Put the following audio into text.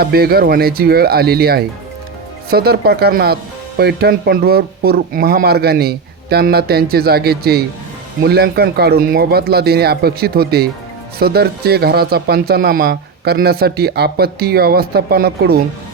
बेघर होण्याची वेळ आलेली आहे. सदर प्रकरणात पैठण पंढरपूर महामार्गाने त्यांना त्यांचे जागेचे मूल्यांकन काढून मोबदला देणे अपेक्षित होते. सदरचे घराचा पंचनामा करण्यासाठी आपत्ती व्यवस्थापनाकडून.